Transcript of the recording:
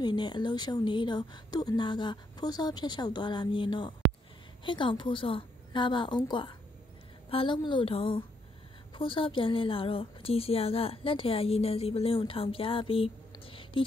တွေနဲ့အလုပ်ရှုပ်နေတော့သူ့အနားကဖိုးစောဖြတ်လျှောက်သွားတာမြင်တော့ဟဲ့ကောင်ဖိုးစောလာပါအောင်ကွာဘာလို့မလို့တော့ဖိုးစောပြန်လှည့်လာတော့ပကြီးစရာကလက်ထဲကရေနံဆီပုလင်းကိုထောင်ပြပြီးဒီ